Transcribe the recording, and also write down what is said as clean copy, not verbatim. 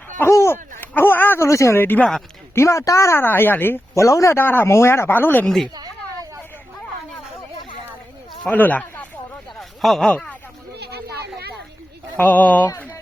အခုအဲ့ဆိုလို့ရှိရင်လေဒီမှာတားထားတာအရာလေဝလုံးနဲ့တားထားမဝင်ရတာဘာလို့လဲမသိဘူးဟုတ်လို့လားဟုတ်ဟုတ်ဟော။